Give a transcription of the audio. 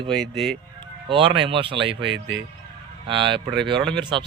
అయిపోయిద్ది, over emotional అయిపోయిద్ది. ఇప్పుడు రేపు ఎవరైనా మీరు.